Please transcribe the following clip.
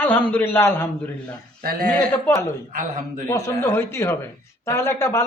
আলহামদুলিল্লাহ, আলহামদুলিল্লাহ। তাহলে মেয়ে তো ভালোই, আলহামদুলিল্লাহ। পছন্দ হইতেই হবে। তাহলে একটা ভালো।